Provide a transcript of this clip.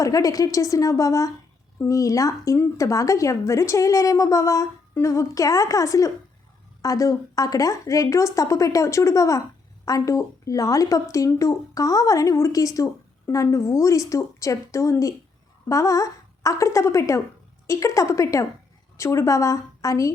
సూపర్గా డెకరేట్ చేస్తున్నావు బావా, నీలా ఇంత బాగా ఎవ్వరూ చేయలేరేమో బావా, నువ్వు క్యాక్ అసలు. అదో అక్కడ రెడ్ రోజ్ తప్పు పెట్టావు చూడు బావా అంటూ లాలీపాప్ తింటూ కావాలని ఉడికిస్తూ నన్ను ఊరిస్తూ చెప్తూ ఉంది. బావా అక్కడ తప్పు పెట్టావు, ఇక్కడ తప్పు పెట్టావు చూడు బావా అని.